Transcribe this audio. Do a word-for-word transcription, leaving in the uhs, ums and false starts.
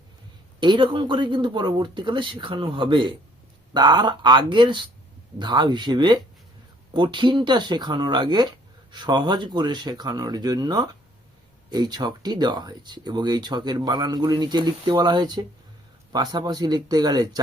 এইরকম করে কিন্তু পরবর্তীকালে শেখানো হবে। তার আগের ধাপ হিসেবে কঠিনটা শেখানোর আগে সহজ করে শেখানোর জন্য এই ছকটি দেওয়া হয়েছে এবং এই ছকের বানানগুলি নিচে লিখতে বলা হয়েছে। পাশাপাশি লিখতে গেলে।